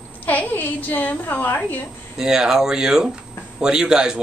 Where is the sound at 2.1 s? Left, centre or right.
Centre.